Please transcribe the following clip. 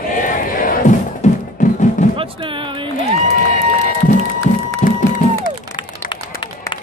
Touchdown, Indy.